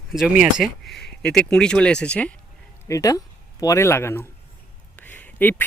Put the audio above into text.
জমি আছে, এতে কুঁড়ি চলে এসেছে, এটা পরে লাগানো। এই।